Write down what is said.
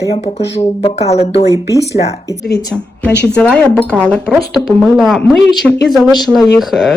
Я вам покажу бокали до і після. І дивіться, значить, взяла я бокали, просто помила миючим і залишила їх.